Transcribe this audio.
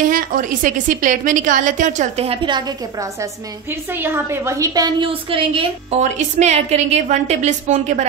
हैं और इसे किसी प्लेट में निकाल लेते हैं और चलते हैं फिर आगे के प्रोसेस में। फिर से यहाँ पे वही पैन यूज करेंगे और इसमें ऐड करेंगे 1 टेबलस्पून के बराबर।